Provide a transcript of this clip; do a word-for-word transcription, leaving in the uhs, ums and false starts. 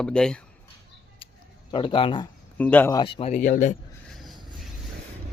બધા તડકાના ગંદા વાસ મારી ગયા બધા.